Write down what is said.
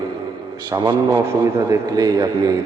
সামান্য অসুবিধা দেখলেই আপনি।